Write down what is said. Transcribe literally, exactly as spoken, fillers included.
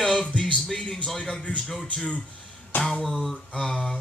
Of these meetings, all you gotta do is go to our uh,